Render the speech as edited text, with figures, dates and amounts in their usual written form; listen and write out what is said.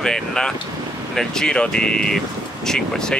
Ravenna nel giro di 5-6